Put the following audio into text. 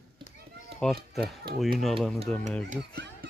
Parkta oyun alanı da mevcut.